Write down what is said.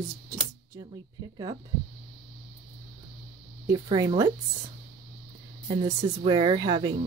Just gently pick up the framelits, and this is where having